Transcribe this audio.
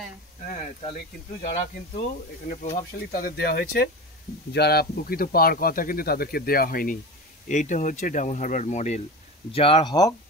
হ্যাঁ, তাহলে কিন্তু যারা কিন্তু এখানে প্রভাবশালী তাদের দেওয়া হয়েছে, যারা প্রকৃত পাওয়ার কথা কিন্তু তাদেরকে দেওয়া হয়নি। এইটা হচ্ছে ডায়মন্ড হারবার মডেল, যার হক।